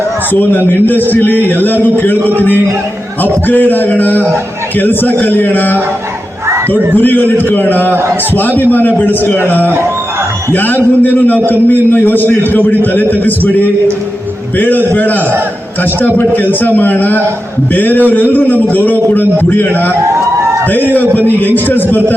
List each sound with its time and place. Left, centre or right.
0.3 s a man's voice: left
6.9 s a man's voice: left